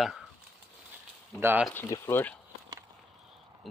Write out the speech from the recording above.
Da haste de flor.